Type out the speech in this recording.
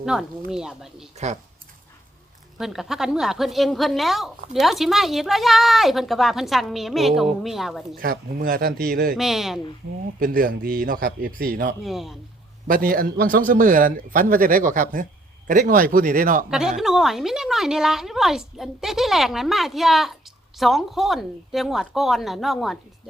นอนหูเมียบัดนี้ ครับ เพิ่นก็พากันเมื่อเพิ่นเองเพิ่นแล้ว เดี๋ยวสิมาอีกแล้วยายเพิ่นก็ว่าเพิ่นสั่งแม่แม่ก็หูเมียบัดนี้ ครับหูเมื่อทันทีเลย แม่น โอ้เป็นเรื่องดีเนาะครับ FC เนาะ แม่น บัดนี้อันวังสองเสมอนั้นฝันว่าจังได๋ก็ครับฮะก็เด็กน้อยผู้นี้ได้เนาะ ก็เด็กน้อยมีเด็กน้อยนี่ล่ะเด็กน้อยแต่ที่แรกนั้นมาเที่ยสองคนแต่งวดก่อนน่ะเนอกงวด